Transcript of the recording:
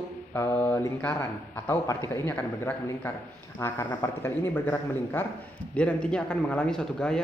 lingkaran atau partikel ini akan bergerak melingkar. Nah, karena partikel ini bergerak melingkar, dia nantinya akan mengalami suatu gaya.